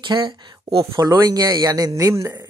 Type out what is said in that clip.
है वो फॉलोइंग है, यानी निम्न।